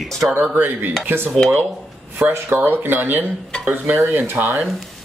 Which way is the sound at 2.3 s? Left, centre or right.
Right.